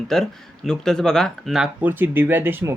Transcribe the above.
नंतर नुकतंच बघा, नागपूरची दिव्या देशमुख.